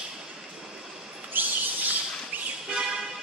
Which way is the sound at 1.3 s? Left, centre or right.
Right.